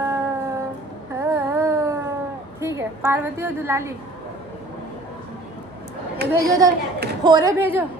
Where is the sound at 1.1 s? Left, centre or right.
Centre.